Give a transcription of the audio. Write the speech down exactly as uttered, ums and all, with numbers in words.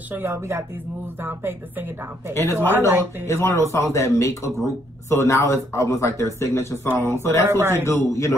Show y'all we got these moves down pat, to sing it down pat. So And it's one of those. It's one of those songs that make a group. So now it's almost like their signature song. So that's what right, right. you do, you know.